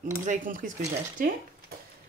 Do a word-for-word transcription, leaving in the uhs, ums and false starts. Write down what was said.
Donc vous avez compris ce que j'ai acheté.